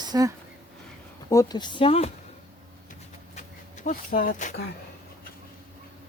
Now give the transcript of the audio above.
Все. От і вся посадка.